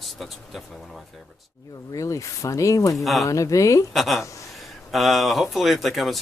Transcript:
That's definitely one of my favorites. You're really funny when you want to be. Hopefully if they come and see